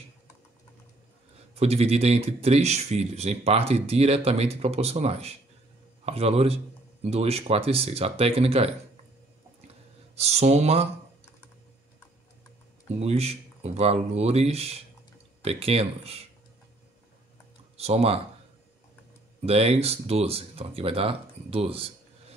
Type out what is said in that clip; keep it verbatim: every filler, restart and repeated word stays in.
Foi dividida entre três filhos, em partes diretamente proporcionais. Aos valores dois, quatro e seis. A técnica é: soma os valores pequenos. Soma dez, doze. Então aqui vai dar doze.